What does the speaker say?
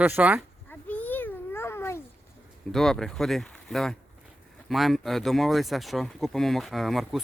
Що? Добре, ходи, давай. Маємо домовилися, що купимо Маркусу.